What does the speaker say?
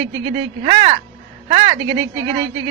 Tigidig, ha! Ha! Tigidig, tigidig, tigidig.